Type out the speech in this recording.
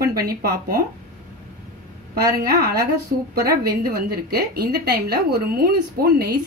Open பண்ணி பார்ப்போம். பாருங்க, அழகா சூப்பரா வெந்து வந்திருக்கு. இந்த டைம்ல ஒரு 3 ஸ்பூன் நெய்.